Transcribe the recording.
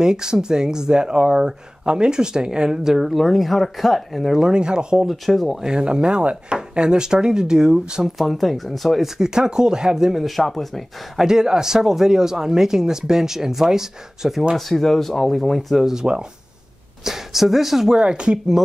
Make some things that are interesting, and they're learning how to cut, and they're learning how to hold a chisel and a mallet, and they're starting to do some fun things. And so it's kind of cool to have them in the shop with me. I did several videos on making this bench and vise, so if you want to see those, I'll leave a link to those as well. So this is where I keep most